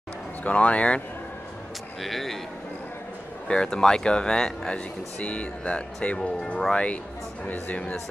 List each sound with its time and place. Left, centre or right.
0.4 s speech: left
2.0 s speech: centre
3.4 s speech: centre
7.4 s speech: left